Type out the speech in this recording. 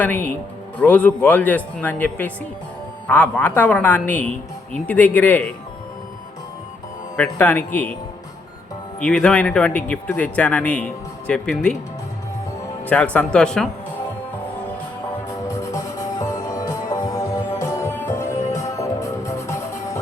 అని రోజు గోల్ చేస్తుందని చెప్పేసి ఆ వాతావరణాన్ని ఇంటి దగ్గరే పెట్టడానికి ఈ విధమైనటువంటి గిఫ్ట్ తెచ్చానని చెప్పింది. చాలా సంతోషం.